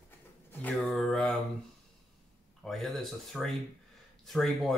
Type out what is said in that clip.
Your oh yeah, there's a 3 by